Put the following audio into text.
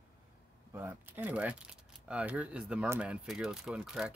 But anyway, here is the Merman figure. Let's go ahead and crack